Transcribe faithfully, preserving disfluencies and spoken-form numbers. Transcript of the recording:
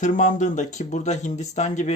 Tırmandığında ki burada Hindistan gibi.